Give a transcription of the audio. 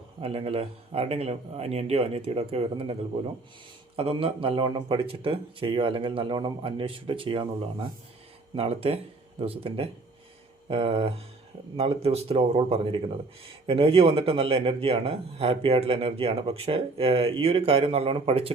അല്ലെങ്കിൽ ആരുടെങ്കിലും അനിയന്റെയോ അനിയത്തിയുടെ ഒക്കെ വരുന്നുണ്ടെങ്കിൽ പോലും അതൊന്ന് നല്ലവണ്ണം പഠിച്ചിട്ട് ചെയ്യുക, അല്ലെങ്കിൽ നല്ലവണ്ണം അന്വേഷിച്ചിട്ട് ചെയ്യുക എന്നുള്ളതാണ് നാളത്തെ ദിവസത്തിൽ ഓവറോൾ പറഞ്ഞിരിക്കുന്നത്. എനർജി വന്നിട്ട് നല്ല എനർജിയാണ്, ഹാപ്പി ആയിട്ടുള്ള എനർജിയാണ്. പക്ഷേ ഈ ഒരു കാര്യം നല്ലോണം പഠിച്ചിട്ട്.